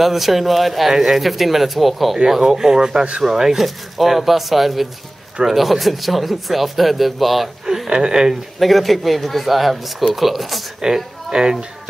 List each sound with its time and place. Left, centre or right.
0.0 s speech: centre
7.6 s a sound: centre
7.9 s speech: centre
8.5 s speech: centre
10.8 s speech: centre